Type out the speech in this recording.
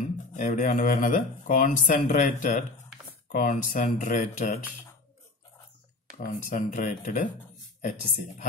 എവിടെയാണ് വരുന്നത്? Concentrated HCl.